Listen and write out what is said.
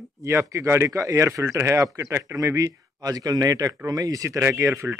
ये आपकी गाड़ी का एयर फिल्टर है। आपके ट्रैक्टर में भी आजकल नए ट्रैक्टरों में इसी तरह के एयर फिल्टर।